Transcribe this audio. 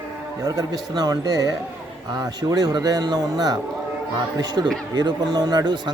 ఎవరు కనిపిస్తున్నాం అంటే ఆ శివుడి హృదయంలో ఉన్న ఆ కృష్ణుడు ఏ రూపంలో ఉన్నాడు?